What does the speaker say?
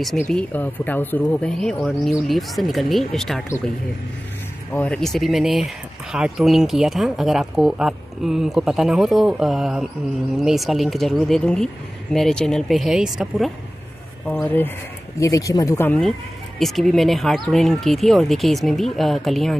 इसमें भी फुटाव शुरू हो गए हैं और न्यू लीव्स निकलनी स्टार्ट हो गई है। और इसे भी मैंने हार्ड प्रूनिंग किया था। अगर आपको पता ना हो तो मैं इसका लिंक ज़रूर दे दूँगी, मेरे चैनल पे है इसका पूरा। और ये देखिए मधुकामिनी, इसकी भी मैंने हार्ड प्रूनिंग की थी और देखिए इसमें भी कलियाँ।